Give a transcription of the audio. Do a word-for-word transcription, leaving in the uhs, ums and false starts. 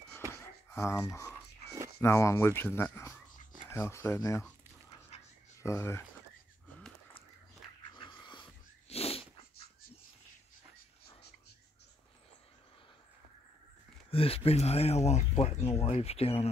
Um, no one lives in that house there now. So this bin here, I want to flatten the leaves down.